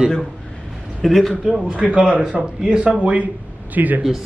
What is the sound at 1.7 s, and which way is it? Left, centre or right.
Speech, right.